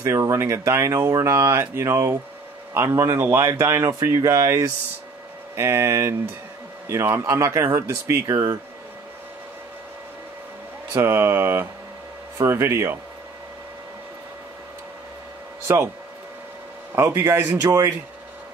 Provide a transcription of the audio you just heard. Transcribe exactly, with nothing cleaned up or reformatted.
They were running a dyno or not. You know, I'm running a live dyno for you guys, and you know, I'm, I'm not gonna hurt the speaker to for a video. So, I hope you guys enjoyed.